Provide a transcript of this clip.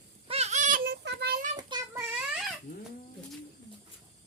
ป้าแอนสบายร่างกลับมา